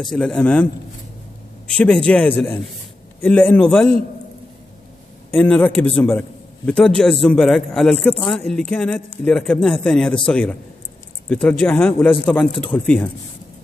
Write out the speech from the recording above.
إلى الأمام، شبه جاهز الآن، إلا أنه ظل أن نركب الزنبرك. بترجع الزنبرك على القطعة اللي كانت اللي ركبناها الثانية، هذه الصغيرة، بترجعها ولازم طبعا تدخل فيها.